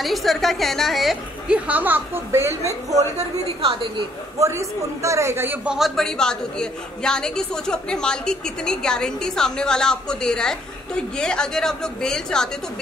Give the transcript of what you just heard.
Danish sir का कहना है कि हम आपको बेल में खोलकर भी दिखा देंगे, वो रिस्क उनका रहेगा। ये बहुत बड़ी बात होती है, यानी कि सोचो अपने माल की कितनी गारंटी सामने वाला आपको दे रहा है। तो ये अगर आप लोग बेल चाहते तो।